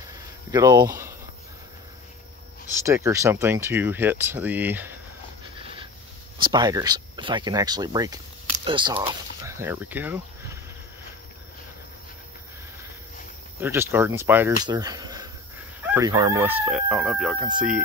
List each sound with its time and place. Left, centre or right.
0.0 s a sound: centre
2.8 s speech: centre
6.3 s speech: centre
13.6 s speech: centre